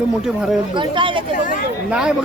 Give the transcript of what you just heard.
मोठे भारे आहेत बघ. नाही.